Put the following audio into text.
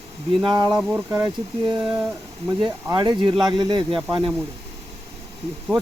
बिना आळा बोर करायचे ते म्हणजे आडे झीर लागलेले आहेत या पाण्यामुळे. तो.